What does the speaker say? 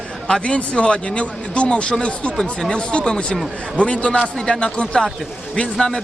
А він сьогодні не думав, що ми вступимося, не вступимося йому, бо він до нас не йде на контакти. Він з нами.